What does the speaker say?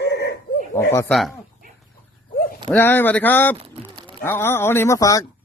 ออกภาษา พ่อใหญ่สวัสดีครับ เอานี่มาฝาก